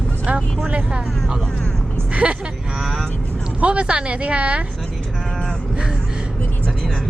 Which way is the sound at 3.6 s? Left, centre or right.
Right.